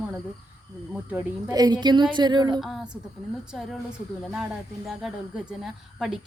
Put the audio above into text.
പോണത്. മുറ്റോടിയും എനിക്കൊന്നും ഉച്ചവരെ ഉള്ളൂ. ആ സുതപ്പിന് ഉച്ചവരെ ഉള്ളൂ. സുധുവിന്റെ നാടകത്തിന്റെ ആ ഘടോൽഗജന.